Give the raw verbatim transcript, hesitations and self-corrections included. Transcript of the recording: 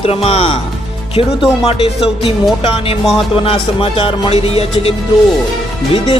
માં ખેડૂતો માટે સૌથી મોટા અને મહત્વના સમાચાર મળી રહ્યા છે કે મિત્રો, વિદેશ.